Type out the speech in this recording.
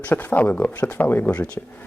Przetrwały go, przetrwały jego życie.